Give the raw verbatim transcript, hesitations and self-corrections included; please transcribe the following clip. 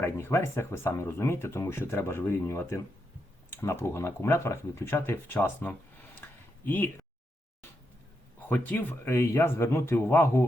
Попередніх версіях, ви самі розумієте, тому що треба ж вирівнювати напругу на акумуляторах і виключати вчасно. І хотів я звернути увагу.